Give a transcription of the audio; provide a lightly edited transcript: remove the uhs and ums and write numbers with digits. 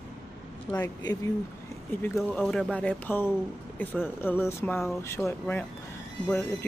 Like if you go over there by that pole, it's a little small short ramp. But if you